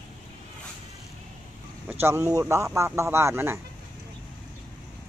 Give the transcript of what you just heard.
មកចង់មូលដោះបាទដោះបានមែនណា?